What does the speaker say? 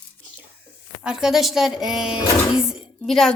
Arkadaşlar, biz biraz